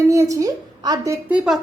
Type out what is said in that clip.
নিয়েছি। আর দেখতেই পাচ্ছ।